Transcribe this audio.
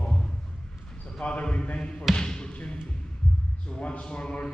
So Father, we thank you for this opportunity. So once more, Lord.